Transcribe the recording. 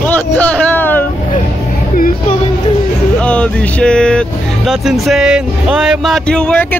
What the hell? Holy shit! That's insane! Alright, Matthew, work it.